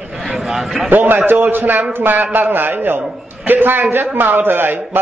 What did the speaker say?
ព្រោះមកចូលឆ្នាំអាត្មាដឹងហើយញោម គេថាអញ្ចឹងមកធ្វើអី?